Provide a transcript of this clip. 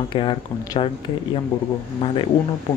A quedar con Schalke y Hamburgo más de 1.